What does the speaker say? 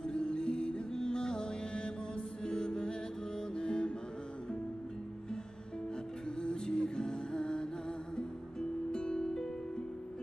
흘리는 너의 모습에도 내 마음 아프지가 않아.